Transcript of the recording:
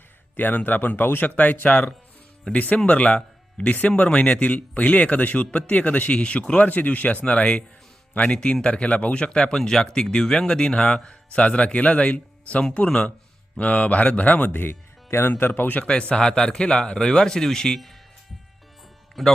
त्यानंतर आपण पाहू शकताय, 4 डिसेंबरला डिसेंबर महिन्यातील पहिली एकादशी, उत्पत्ती एकादशी ही शुक्रवारच्या दिवशी असणार आहे. आणि 3 तारखेला पाहू शकताय आपण, जागतिक दिव्यांग दिन हा साजरा केला जाईल संपूर्ण भारतभरामध्ये. त्यानंतर पाहू शकताय, 6 तारखेला रविवारच्या दिवशी.